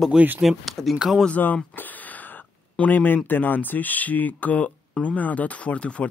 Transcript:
Băguiește din cauza unei mentenanțe și că lumea a dat foarte, foarte.